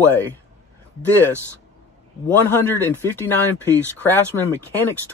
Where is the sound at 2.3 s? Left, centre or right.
Centre.